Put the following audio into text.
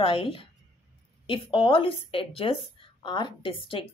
If all its edges are distinct.